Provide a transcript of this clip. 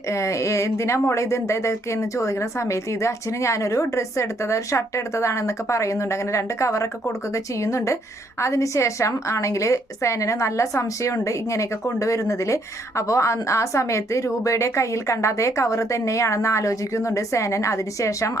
എന്തിനാ മോളെ ഇത് എന്താ ഇതൊക്കെ എന്ന് ചോദിക്കുന്ന സമയത്ത് ഇത് അച്ഛന് ഞാനൊരു ഡ്രസ്സ് എടുത്തത്, ഒരു ഷർട്ട് എടുത്തതാണെന്നൊക്കെ പറയുന്നുണ്ട്. അങ്ങനെ രണ്ട് കവറൊക്കെ കൊടുക്കുകയൊക്കെ ചെയ്യുന്നുണ്ട്. അതിനുശേഷം ആണെങ്കിൽ സേനന് നല്ല സംശയമുണ്ട് ഇങ്ങനെയൊക്കെ കൊണ്ടുവരുന്നതിൽ. അപ്പോൾ ആ സമയത്ത് രൂപയുടെ കയ്യിൽ കണ്ട അതേ കവറ് തന്നെയാണെന്ന് ആലോചിക്കുന്നുണ്ട് സേനൻ. അതിനുശേഷം